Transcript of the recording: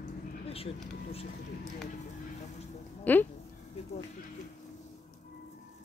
Еще потушить потому что М? Егор.